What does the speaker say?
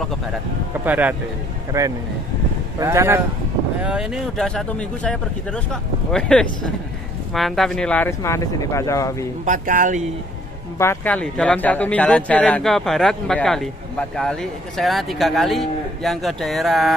Ke barat. Ke barat, keren ini. Rencana ya, ini udah satu minggu saya pergi terus kok. Wes, mantap ini, laris manis ini Pak Zawawi. 4 kali. 4 kali dalam satu minggu kirim ke barat 4 kali. 4 kali, saya 3 kali yang ke daerah.